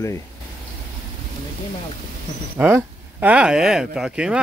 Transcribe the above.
Olha aí. Tá meio queimado. Hã? Ah, é, tá queimado.